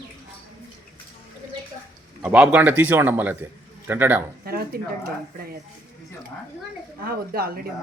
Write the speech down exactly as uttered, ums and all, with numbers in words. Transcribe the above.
ఆ బాబు కంటే తీసేవండి అమ్మ, లేకపోతే తింటాడేమో. తర్వాత తింటాడు, ఇప్పుడే. ఆ, వద్దు, ఆల్రెడీ.